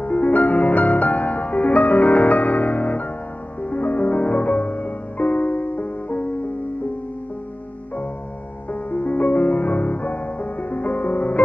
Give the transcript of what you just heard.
(no speech)